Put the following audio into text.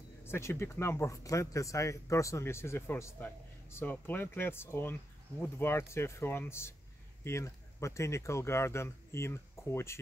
Such a big number of plantlets I personally see the first time. So plantlets on Woodwardia ferns in Botanical Garden in Kochi.